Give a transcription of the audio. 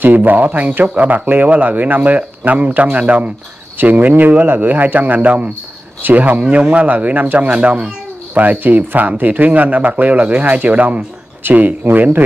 Chị Võ Thanh Trúc ở Bạc Liêu là gửi 500.000 đồng. Chị Nguyễn Như là gửi 200.000 đồng. Chị Hồng Nhung là gửi 500.000 đồng. Và chị Phạm Thị Thúy Ngân ở Bạc Liêu là gửi 2 triệu đồng. Chị Nguyễn Thùy.